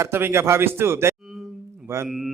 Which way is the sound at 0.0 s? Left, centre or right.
Right.